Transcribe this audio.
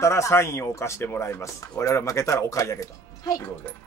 たらサインを置かしてもらいます。我々は負けたらお買い上げということで。